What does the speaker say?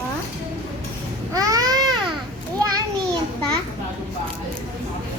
Ah! Iyan ta?